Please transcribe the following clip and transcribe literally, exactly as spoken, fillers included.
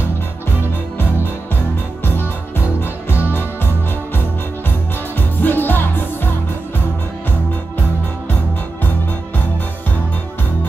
Relax.